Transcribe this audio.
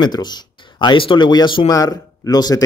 A esto le voy a sumar los